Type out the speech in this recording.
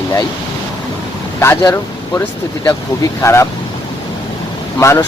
নাই। কাজের পরিস্থিতিটা খুবই খারাপ। মানুষ।